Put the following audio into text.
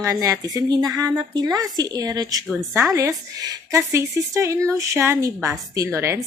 Mga netizen, hinahanap nila si Erich Gonzales kasi sister-in-law siya ni Basti Lorenzo.